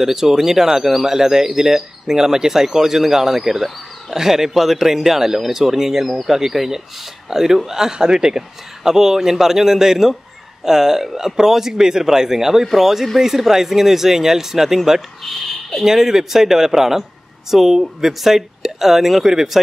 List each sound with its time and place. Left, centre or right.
0.0 s speech: centre
15.8 s speech: centre